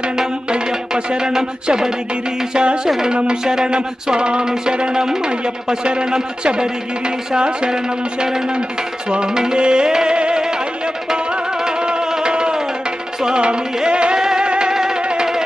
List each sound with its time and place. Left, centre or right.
0.7 s speech: right
2.5 s music: right
5.9 s speech: right
7.3 s music: right
11.6 s music: right
14.1 s music: right
15.0 s music: right